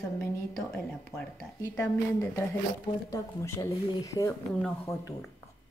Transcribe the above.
San Benito en la puerta. Y también detrás de la puerta, como ya les dije, un ojo turco.